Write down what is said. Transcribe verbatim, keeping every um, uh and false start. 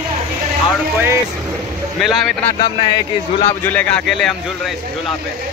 और कोई मेला में इतना दम नहीं है कि झूला झूलेगा, अकेले हम झूल रहे हैं इस झूला पे।